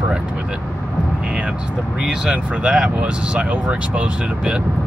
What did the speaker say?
Correct with it. And the reason for that was is I overexposed it a bit.